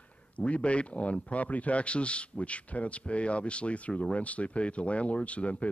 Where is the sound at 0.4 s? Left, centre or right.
Left.